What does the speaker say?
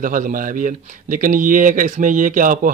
दफ़ा आजमाया भी है। लेकिन ये है कि इसमें ये कि आपको।